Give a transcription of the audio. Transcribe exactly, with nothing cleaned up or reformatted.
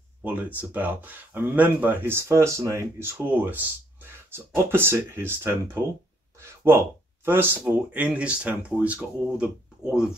what it's about. And remember, his first name is Horus. So opposite his temple, well, first of all, in his temple, he's got all the all the